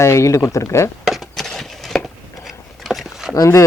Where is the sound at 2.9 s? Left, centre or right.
Centre.